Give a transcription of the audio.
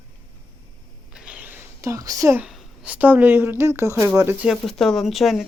Так, все. Ставлю і грудинка, хай вариться. Я поставила на чайник.